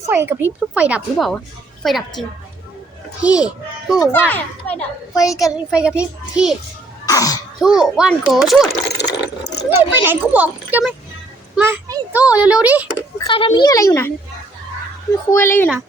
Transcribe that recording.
ไฟกระพริบไฟดับหรือเปล่าวะไฟดับจริง Three two one ไฟดับ ไฟกระพริบ three two one go shoot นี่ไปไหนกูบอกจะไม่ มาไอ้โต้เร็วๆดิใครทำนี่อะไรอยู่นะ มึงคุยอะไรอยู่นะ